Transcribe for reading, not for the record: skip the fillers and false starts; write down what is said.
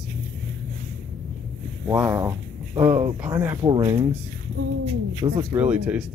Wow. Oh, pineapple rings. Oh, those look really tasty.